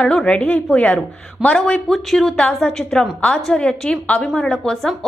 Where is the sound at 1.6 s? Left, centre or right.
Centre.